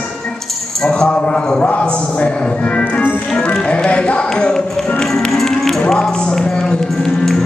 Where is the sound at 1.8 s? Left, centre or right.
Left.